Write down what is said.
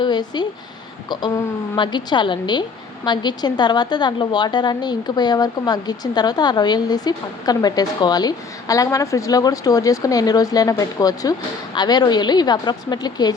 వేసి మగ్గించాలండి. మగ్గించిన తర్వాత దాంట్లో వాటర్ అన్నీ ఇంకిపోయే వరకు మగ్గించిన తర్వాత ఆ రొయ్యలు తీసి పక్కన పెట్టేసుకోవాలి. అలాగే మనం ఫ్రిడ్జ్లో కూడా స్టోర్ చేసుకుని ఎన్ని రోజులైనా పెట్టుకోవచ్చు. అవే రొయ్యలు ఇవి అప్రాక్సిమేట్లీ కేజీ.